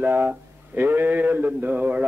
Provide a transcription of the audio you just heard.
ܐܠ ܢܘܪܐ.